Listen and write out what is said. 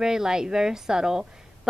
Very light, very subtle.